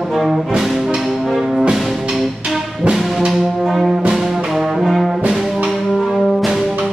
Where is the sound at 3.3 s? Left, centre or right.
Centre.